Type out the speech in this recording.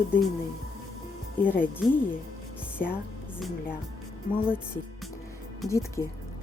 Людини і радіє вся земля. Молодці. Дітки,